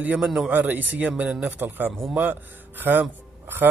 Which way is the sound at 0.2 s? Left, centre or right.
Centre.